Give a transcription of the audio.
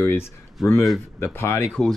Is remove the particles.